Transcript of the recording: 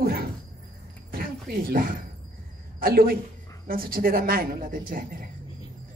Tranquillo. A lui non succederà mai nulla del genere.